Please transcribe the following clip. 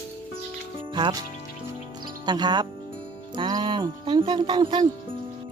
ครับ ตังครับ ตังตังตังตังตัง